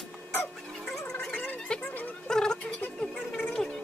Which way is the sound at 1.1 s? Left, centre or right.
Left.